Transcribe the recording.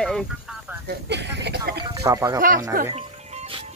पापा का फोन आ गया।